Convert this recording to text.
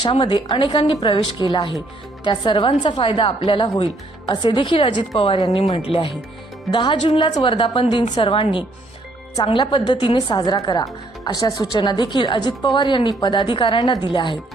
पक्षामध्ये अनेकांनी प्रवेश केला आहे, त्या सर्वांचा फायदा आपल्याला होईल, असे देखील अजित पवार यांनी म्हटले आहे. 10 जूनलाच वर्धापन दिन सर्वांनी चांगल्या पद्धतीने साजरा करा, अशा सूचना देखील अजित पवार यांनी पदाधिकाऱ्यांना दिल्या आहेत.